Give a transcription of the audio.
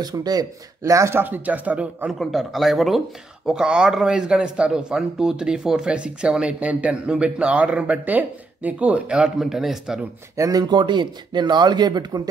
చేసుకుంటే last option ఇచ్చేస్తారు అనుకుంటారు. అలా ఎవరు ఒక ఆర్డర్ వైజ్గానే ఇస్తారు. 1 2 3 4 5 6 7 8 9 10 నువ్వు పెట్టిన ఆర్డర్ని బట్టే నీకు అలాట్మెంట్ అనేది ఇస్తారు. అండ్ ఇంకోటి, నేను 4 పెట్టుకుంటే.